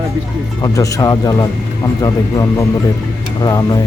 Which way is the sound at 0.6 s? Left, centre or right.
Centre.